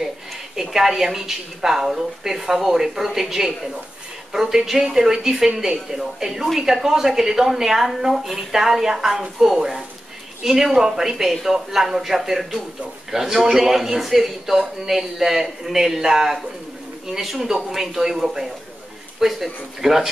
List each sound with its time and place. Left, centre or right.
0.6 s speech: centre